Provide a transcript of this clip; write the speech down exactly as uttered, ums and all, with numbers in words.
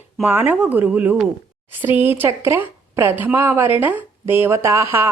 మానవ గురువులు. శ్రీచక్ర ప్రథమావరణ దేవతాః.